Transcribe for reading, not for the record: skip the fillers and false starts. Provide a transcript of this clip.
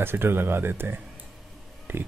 Capacitor लगा देते हैं, ठीक।